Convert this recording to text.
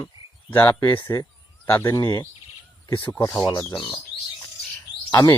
যারা পেয়েছে তাদের নিয়ে কিছু কথা বলার জন্য। আমি।